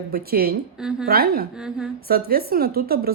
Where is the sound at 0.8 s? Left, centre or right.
Centre.